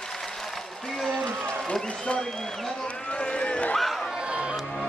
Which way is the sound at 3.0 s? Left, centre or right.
Centre.